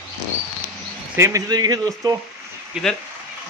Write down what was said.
Same इसी तरीके से दोस्तों इधर।